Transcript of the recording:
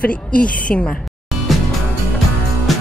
Fríísima.